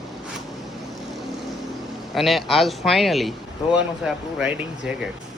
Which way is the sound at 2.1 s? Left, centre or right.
Centre.